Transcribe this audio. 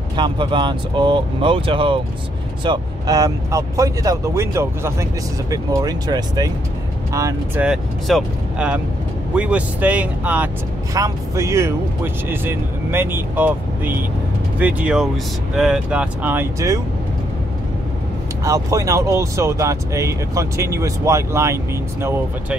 Campervans or motorhomes. So I'll point it out the window because I think this is a bit more interesting. And we were staying at Camp4U, which is in many of the videos that I do. I'll point out also that a continuous white line means no overtaking.